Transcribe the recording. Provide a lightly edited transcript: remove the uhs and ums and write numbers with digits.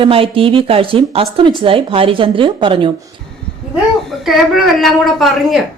TV കാഴ്ചയും അസ്തമിച്ചതായി ഭാര്യ ചന്ദ്രിക പറഞ്ഞു. ഇത് കേബിളും എല്ലാം കൂടെ പറഞ്ഞ്.